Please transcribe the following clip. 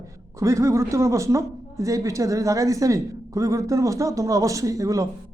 খুবই খুবই গুরুত্বপূর্ণ প্রশ্ন যে এই পৃষ্ঠা ধরে দেখাই দিচ্ছি আমি, খুবই গুরুত্বপূর্ণ প্রশ্ন, তোমরা অবশ্যই এগুলো।